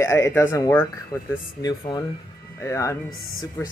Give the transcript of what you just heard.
It doesn't work with this new phone. I'm super.